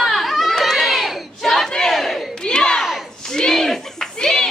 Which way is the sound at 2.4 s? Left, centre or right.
Centre.